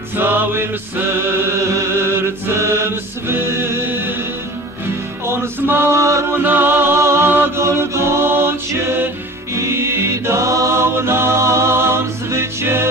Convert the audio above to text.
Całym sercem swym. On zmarł na Golgocie i dał nam zwycięstwo.